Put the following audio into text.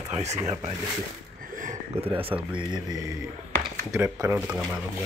Tahu isinya apa aja sih. Gue tidak asal beli aja di Grab karena udah tengah malam kan.